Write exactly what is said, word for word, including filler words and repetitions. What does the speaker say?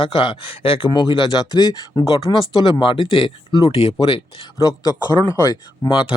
থাকা এক মহিলা যাত্রী ঘটনাস্থলে মাটিতে লুটিয়ে পড়ে, রক্তক্ষরণ হয় মাথা।